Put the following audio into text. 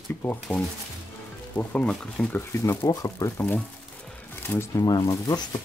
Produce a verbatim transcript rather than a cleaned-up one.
И плафон. Плафон на картинках видно плохо, поэтому мы снимаем обзор, чтобы